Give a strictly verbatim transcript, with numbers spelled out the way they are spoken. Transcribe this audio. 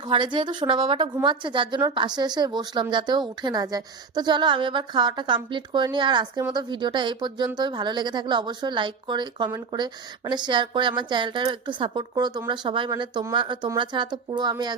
ঘরে যেহেতু সোনা বাবাটা ঘুমাচ্ছে, যার জন্য ওর পাশে এসে বসলাম যাতে ও উঠে না যায়। তো চলো আমি এবার খাওয়াটা কমপ্লিট করে নিই। আর আজকের মতো ভিডিওটা এই পর্যন্তই। ভালো লেগে থাকলে অবশ্যই লাইক করে, কমেন্ট করে, মানে শেয়ার করে আমার চ্যানেলটারও একটু সাপোর্ট করো তোমরা সবাই। মানে তোমরা তোমরা ছাড়া তো পুরো আমি।